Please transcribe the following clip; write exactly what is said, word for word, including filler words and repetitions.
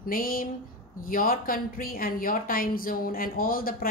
Name, your country and your time zone, and all the